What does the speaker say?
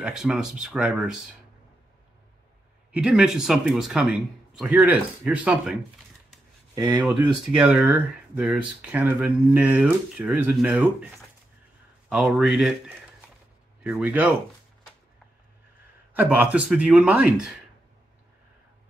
X amount of subscribers. He did mention something was coming, so here it is. Here's something. And we'll do this together. There's kind of a note. There is a note. I'll read it. Here we go. I bought this with you in mind.